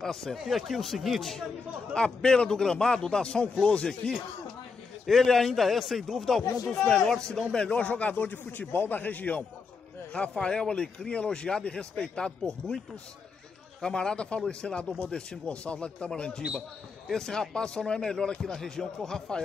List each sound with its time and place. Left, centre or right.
0.0 s speech: centre
2.0 s speech: centre
10.3 s speech: centre